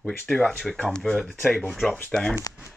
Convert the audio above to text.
which do actually convert. The table drops down.